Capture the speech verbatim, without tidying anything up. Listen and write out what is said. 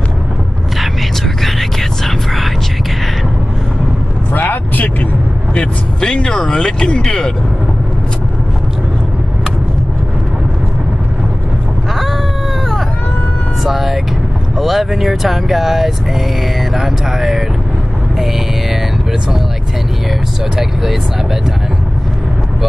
That means we're gonna get some fried chicken. Fried chicken. It's finger licking good. Ah! It's like eleven your time, guys, and I'm tired. And but it's only like ten here, so technically it's not bedtime.